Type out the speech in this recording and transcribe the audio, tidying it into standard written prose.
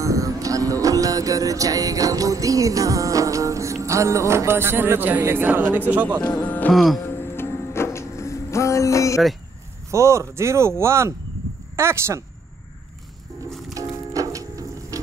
ভালো লাগার জায়গা মদিনা, ভালোবাসার জায়গা Medina. Ready. 4 0 1 action.